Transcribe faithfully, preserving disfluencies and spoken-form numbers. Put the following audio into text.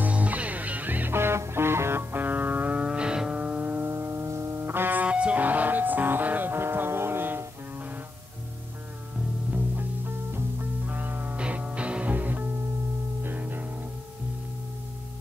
Zum allerletzten Male für Paroli.